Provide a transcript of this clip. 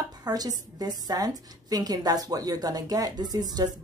Purchase this scent thinking that's what you're gonna get. This is just